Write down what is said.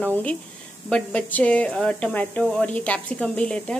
बनाऊंगी, बट बच्चे टमाटो और ये कैप्सिकम भी लेते हैं।